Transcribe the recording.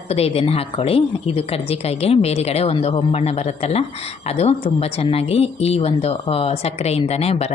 ತಪ್ಪದೆ ಇದನ್ನು ಹಾಕ್ಕೊಳ್ಳಿ. ಇದು ಕರ್ಜಿಕಾಯಿಗೆ ಮೇಲ್ಗಡೆ ಒಂದು ಹೊಂಬಣ್ಣ ಬರುತ್ತಲ್ಲ, ಅದು ತುಂಬ ಚೆನ್ನಾಗಿ ಈ ಒಂದು ಸಕ್ಕರೆಯಿಂದನೇ ಬರುತ್ತೆ.